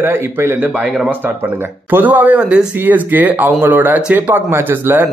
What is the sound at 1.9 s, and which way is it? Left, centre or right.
Speech, right.